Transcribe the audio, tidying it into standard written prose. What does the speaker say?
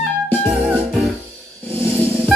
(no speech)